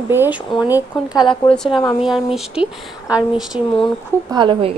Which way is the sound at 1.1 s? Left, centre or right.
Centre.